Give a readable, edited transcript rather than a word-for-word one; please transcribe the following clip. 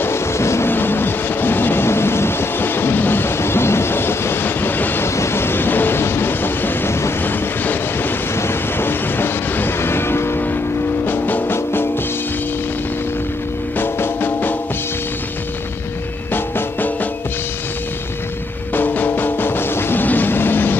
(no speech)